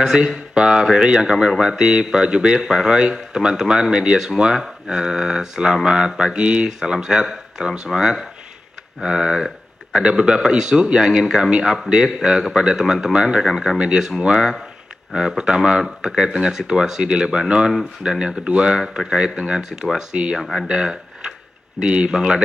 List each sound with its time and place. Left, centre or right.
0.0 s a man's voice: centre
13.5 s speech: centre
13.7 s a man's voice: centre